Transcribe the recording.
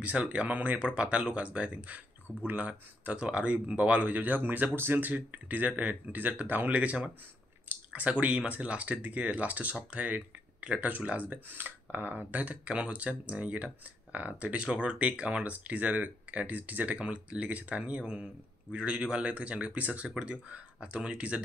বিশাল, আমার মনে হয় এরপর পাতাল লোক আসবে, I think, খুব ভুল না হয়, তা তো আরোই বওয়াল হয়ে যাবে। যাই হোক, মির্জাপুর সিজন 3 টিজারটা দারুণ লেগেছে আমার। আশা করি এই মাসের লাস্টের দিকে, লাস্টের সপ্তাহে ট্রেলারটা চলে আসবে। দেখা যাক কেমন হচ্ছে ইয়েটা। তো এটা ছিল ওভারঅল টেক আমার টিজারটা কেমন লেগেছে তা নিয়ে। এবং ভিডিওটা যদি ভালো লাগে থাকে চ্যানেলকে প্লিজ সাবস্ক্রাইব করে দিও। আর তোর মধ্যে টিজার।